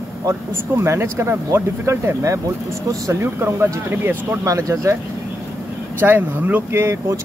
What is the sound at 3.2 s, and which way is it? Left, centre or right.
Speech, right.